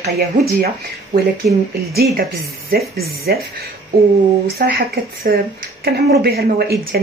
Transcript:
يهودية ولكن لذيذة بزاف بزاف، وصراحة كنعمروا بها الموائد ديالنا.